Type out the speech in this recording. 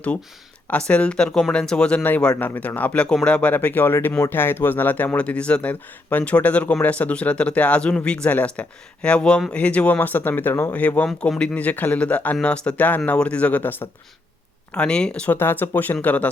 असेल तर कोंबड्यांचं वजन नाही वाढणार मित्रांनो. आपल्या कोंबड्या बऱ्यापैकी ऑलरेडी मोठ्या आहेत वजनाला, त्यामुळे ते दिसत नाहीत. पण छोट्या जर कोंबड्या असतात दुसऱ्या, तर त्या अजून वीक झाल्या असत्या. हे जे वर्म असतात ना मित्रांनो, हे वर्म कोंबडींनी जे खाल्लेलं अन्न असतं त्या अन्नावरती जगत असतात आणि स्वतःचं पोषण करत असतात.